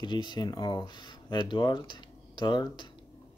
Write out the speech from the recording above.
Griffin of Edward III.